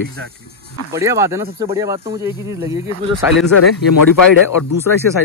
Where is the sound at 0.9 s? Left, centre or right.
Centre.